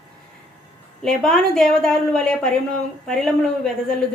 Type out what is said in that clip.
లెబాను దేవదారుల వలె పరిమళములు వెదజల్లుదురు.